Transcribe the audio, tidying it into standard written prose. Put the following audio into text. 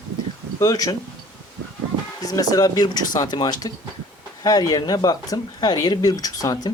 Ölçün. Biz mesela 1,5 santim açtık. Her yerine baktım. Her yeri 1,5 santim.